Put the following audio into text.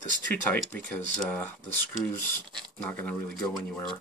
this too tight because the screw's not going to really go anywhere.